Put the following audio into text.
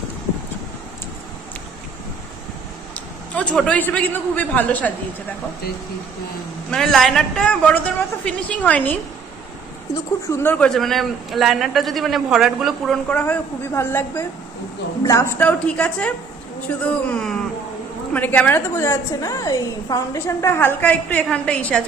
ও ছোট হিসেবে কিন্তু খুবই ভালো সাজিয়েছে, দেখো। মানে লাইনারটা বড়দের মতো ফিনিশিং হয়নি, কিন্তু খুব সুন্দর করেছে। মানে লাইনারটা যদি মানে ভরাটগুলো পূরণ করা হয়, খুবই ভালো লাগবে। ব্লাশটাও ঠিক আছে, শুধু মানে ক্যামেরাতে বোঝা যাচ্ছে না, এই ফাউন্ডেশনটা হালকা একটু এখানটা ইসে আছে।